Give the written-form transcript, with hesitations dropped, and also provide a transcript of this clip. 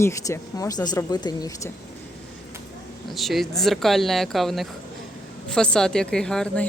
Нігті. Можна зробити нігті. Ще й дзеркальна, яка в них фасад, який гарний.